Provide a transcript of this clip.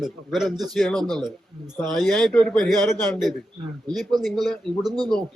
ഇവരെന്ത് ചെയ്യണമെന്നുള്ളത് സ്ഥായിയായിട്ട് ഒരു പരിഹാരം കാണേണ്ടത്. ഇതിപ്പോ നിങ്ങൾ ഇവിടുന്ന് നോക്കി.